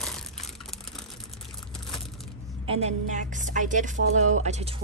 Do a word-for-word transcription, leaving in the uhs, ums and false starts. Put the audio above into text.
And then next, I did follow a tutorial.